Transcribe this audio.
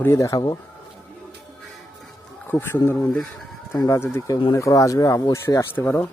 ঘুরিয়ে দেখাবো। খুব সুন্দর মন্দির, তোমরা যদি কেউ মনে করো আসবে অবশ্যই আসতে পারো।